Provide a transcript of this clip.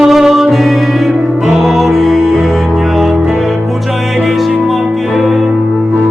어린 양께, 보좌에 계신 왕께.